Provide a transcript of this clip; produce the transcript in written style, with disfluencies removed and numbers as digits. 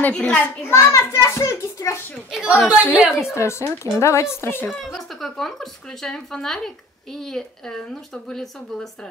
Играем, играем. Мама, страшилки, страшилки. Страшилки, страшилки. Ну давайте страшилки. У нас такой конкурс, включаем фонарик и, ну, чтобы лицо было страшно.